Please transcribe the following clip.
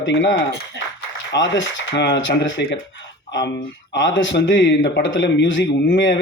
பார்த்தீங்கன்னா ஆதர்ஷ் சந்திரசேகர். ஆதர்ஷ் வந்து இந்த படத்தில் மியூசிக் உண்மையாகவே.